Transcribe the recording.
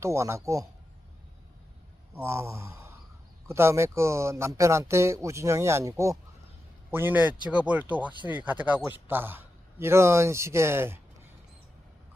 또 원하고, 그 다음에 그 남편한테 우준영이 아니고 본인의 직업을 또 확실히 가져가고 싶다. 이런 식의.